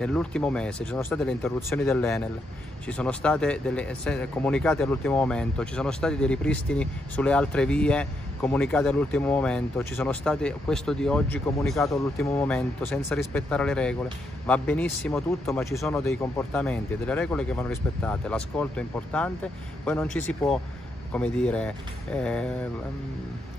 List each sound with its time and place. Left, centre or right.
0.0 s speech: centre